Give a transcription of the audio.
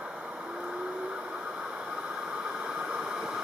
(no speech)